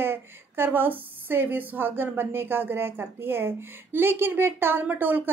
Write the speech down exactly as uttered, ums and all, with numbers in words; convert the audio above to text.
कर वह उससे भी सुहागन बनने का आग्रह करती है, लेकिन वे टाल मटोल।